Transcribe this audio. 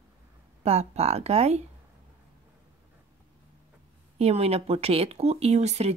Papagaj. Imamo i na početku i u sredini.